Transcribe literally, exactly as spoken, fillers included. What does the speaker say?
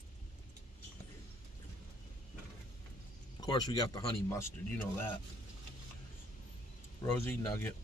Of course, we got the honey mustard. You know that. Rosie Nugget.